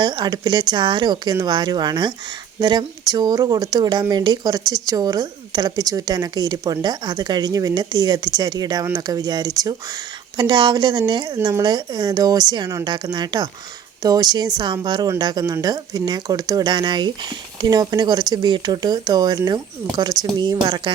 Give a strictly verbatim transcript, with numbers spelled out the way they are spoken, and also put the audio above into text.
അടുപ്പിലെ ചാരമൊക്കെ ഒന്ന് വാരുവാണ്. അന്നേരം ചോറ് കൊടുത്തു വിടാൻ വേണ്ടി കുറച്ച് ചോറ് തിളപ്പിച്ചൂറ്റാനൊക്കെ ഇരിപ്പുണ്ട്. അത് കഴിഞ്ഞ് പിന്നെ തീ കത്തിച്ച് അരി ഇടാമെന്നൊക്കെ വിചാരിച്ചു. അപ്പം രാവിലെ തന്നെ നമ്മൾ ദോശയാണ് ഉണ്ടാക്കുന്നത് കേട്ടോ. ദോശയും സാമ്പാറും ഉണ്ടാക്കുന്നുണ്ട്. പിന്നെ കൊടുത്തു വിടാനായി ടിനോപ്പന് കുറച്ച് ബീട്രൂട്ട് തോരനും കുറച്ച് മീൻ വറക്കാൻ.